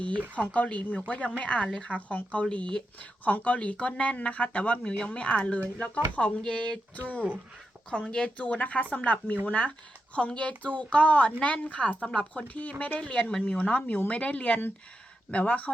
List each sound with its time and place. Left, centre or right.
0.3 s speech: left
8.1 s speech: centre